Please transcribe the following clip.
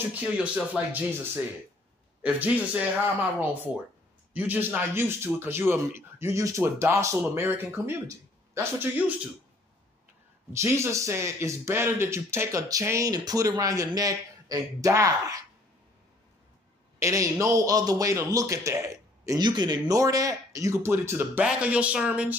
You kill yourself like Jesus said? If Jesus said, how am I wrong for it? You're just not used to it because you're used to a docile American community. That's what you're used to. Jesus said it's better that you take a chain and put it around your neck and die. It ain't no other way to look at that. And you can ignore that. You can put it to the back of your sermons.